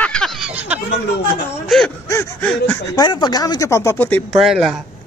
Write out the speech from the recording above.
Lumang luma. Mayroon paggamit niya pampaputi, Perla.